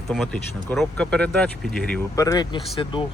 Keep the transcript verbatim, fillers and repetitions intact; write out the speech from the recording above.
Автоматична коробка передач, підігріви передніх сидух.